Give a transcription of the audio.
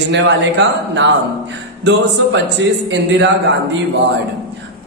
भेजने वाले का नाम। 225 इंदिरा गांधी वार्ड।